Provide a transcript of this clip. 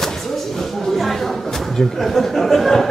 Dzięki.